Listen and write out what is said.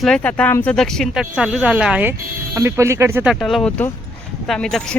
आता आमचं दक्षिण तट चालू झालं आहे. आम्ही पलीकडच्या तटाला होतो, तर आम्ही दक्षिण.